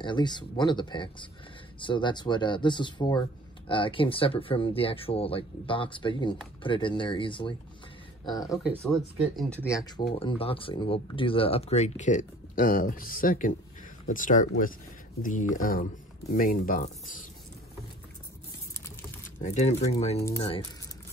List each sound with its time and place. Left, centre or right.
0.0 s speech: centre
19.4 s speech: left